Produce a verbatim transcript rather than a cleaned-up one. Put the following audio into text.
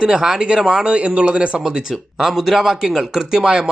ഹാനികരമാണ് എന്നുള്ളതിനെ സംബന്ധിച്ച് ആ മുദ്രാവാക്യങ്ങൾ കൃത്യമായ.